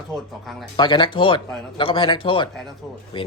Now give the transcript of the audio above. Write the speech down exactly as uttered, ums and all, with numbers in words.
โทษสองครั้งแหละ ต่อยกับนักโทษ ต่อยนักโทษ แล้วก็แพ้นักโทษ แพ้นักโทษ